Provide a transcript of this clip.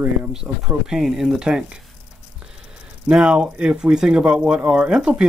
Grams of propane in the tank. Now, if we think about what our enthalpy